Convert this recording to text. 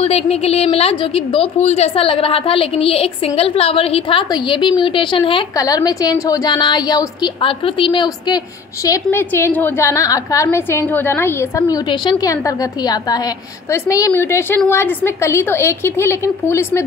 देखने के लिए मिला जो कि दो फूल जैसा लग रहा था, लेकिन ये एक सिंगल फ्लावर ही था। तो ये भी म्यूटेशन है। कलर में चेंज हो जाना या उसकी आकृति में, उसके शेप में चेंज हो जाना, आकार में चेंज हो जाना, ये सब म्यूटेशन के अंतर्गत ही आता है। तो इसमें ये म्यूटेशन हुआ जिसमें कली तो एक ही थी लेकिन फूल इसमें